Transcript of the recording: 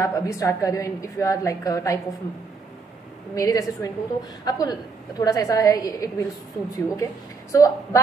आप अभी स्टार्ट कर रहे हो and if you are like type of मेरे जैसे स्टूडेंट हो तो आपको थोड़ा सा ऐसा है, it will suits you. Okay, so.